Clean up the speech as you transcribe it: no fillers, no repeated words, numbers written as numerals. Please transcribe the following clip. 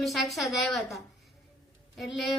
સાક્ષાત આવ્યા હતા. એટલે.